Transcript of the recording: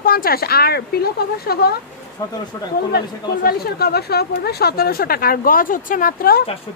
50। আর pillow cover সহ 1700 টাকা। কোলবালিশের cover সহ পড়বে 1700 টাকা। আর গজ হচ্ছে মাত্র 400।